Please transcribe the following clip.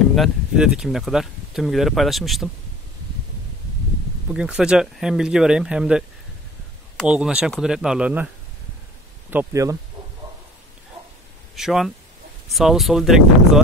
Dikiminden fide dikimine kadar tüm bilgileri paylaşmıştım. Bugün kısaca hem bilgi vereyim hem de olgunlaşan kudret narlarını toplayalım. Şu an sağlı sollu direklerimiz var.